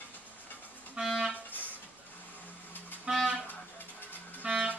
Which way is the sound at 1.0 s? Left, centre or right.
Centre.